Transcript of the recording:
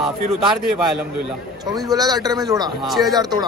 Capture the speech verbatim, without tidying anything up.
हाँ, फिर उतार दिए भाई अल्हम्दुलिल्लाह। चौबीस बोला था, अठारह में जोड़ा, छह हजार तोड़ा।